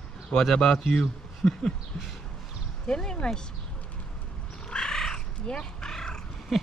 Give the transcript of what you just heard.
What about you? Değil mi? Yeah.